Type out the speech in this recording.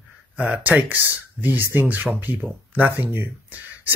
takes these things from people. Nothing new.